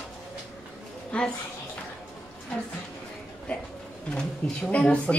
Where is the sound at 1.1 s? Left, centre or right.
Centre.